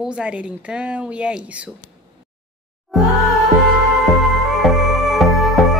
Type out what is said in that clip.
Vou usar ele então e é isso.